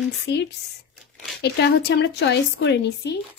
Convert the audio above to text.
Seeds. এটা হচ্ছে আমরা চয়েস করে নিছি।